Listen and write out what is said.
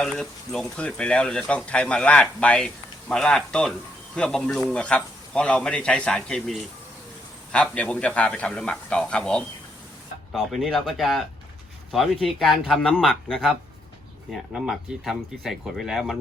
หรือลงพืชไปแล้วเราจะต้องใช้มาราดใบมาราดต้นเพื่อบำรุงนะครับ เพราะเราไม่ได้ใช้สารเคมี ครับ เดี๋ยวผมจะพาไปทำน้ำหมักต่อครับผม ต่อไปนี้เราก็จะ สอนวิธีการทำน้ำหมักนะครับ เนี่ยน้ำหมักที่ทำที่ใส่ขวดไว้แล้วมัน